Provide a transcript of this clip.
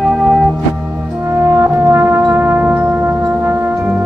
(no speech)